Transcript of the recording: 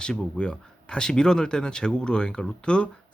45고요. 다시 밀어넣을 때는 제곱으로 하니까 루트.